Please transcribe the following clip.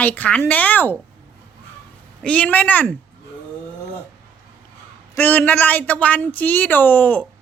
ขันแล้ว ได้ยินไหมนั่น ตื่นอะไรตะวันชี้โด